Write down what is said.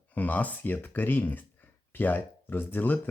У нас є така рівність. 5 розділити